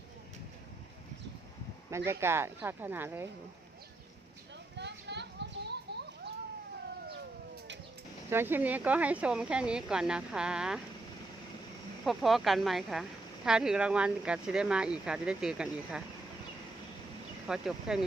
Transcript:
บรรยากาศคักขนาดเลย ส่วนคลิปนี้ก็ให้ชมแค่นี้ก่อนนะคะ พบกันใหม่ค่ะ ถ้าถึงรางวัลก็จะได้มาอีกค่ะ จะได้เจอกันอีกค่ะ ขอจบแค่นี้